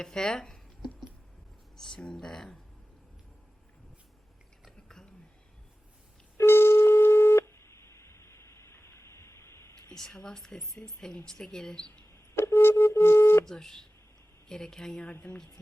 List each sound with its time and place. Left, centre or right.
0.0 s speech: centre
1.7 s a sound: centre
2.1 s speech: centre
6.3 s busy signal: left
9.9 s a woman's voice: centre
12.4 s a sound: left
13.4 s speech: centre